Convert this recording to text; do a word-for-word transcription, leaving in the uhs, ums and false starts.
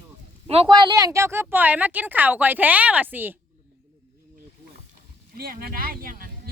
งัวควายเลี้ยงเจ้าคือปล่อยมากินข้าวข่อยแท้ว่ะสิ เลี้ยงนะได้เลี้ยงอัน